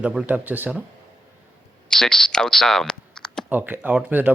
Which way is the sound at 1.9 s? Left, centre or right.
Centre.